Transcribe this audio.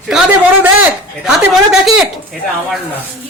কাঁধে বড় ব্যাগ, হাতে বড় প্যাকেট। এটা আমার না।